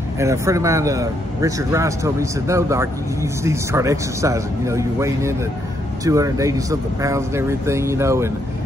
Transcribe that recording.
And a friend of mine, Richard Rice, told me, he said, no, Doc, you just need to start exercising. You know, you're weighing in at 280 something pounds and everything, you know, and